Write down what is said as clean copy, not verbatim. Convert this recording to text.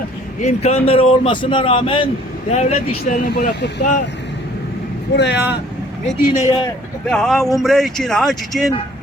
İmkanları olmasına rağmen devlet işlerini bırakıp da buraya, Medine'ye ve umre için, hac için.